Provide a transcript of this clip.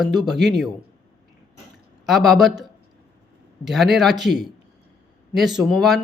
બંધુ ભગિનીઓ, આ બાબત ધ્યાને રાખી ને સોમવાર.